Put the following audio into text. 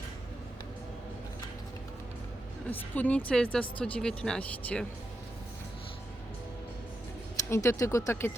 Spódnica jest za 119. I do tego takie.